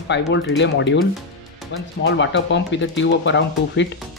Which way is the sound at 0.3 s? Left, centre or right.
Left.